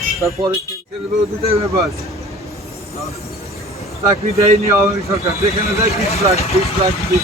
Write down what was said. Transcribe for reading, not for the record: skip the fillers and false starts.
তারপরে ছেলে দুটাই বাস চাকরি দেয়নি আওয়ামী সরকার, যেখানে যায় 20 লাখ 20 লাখ 20।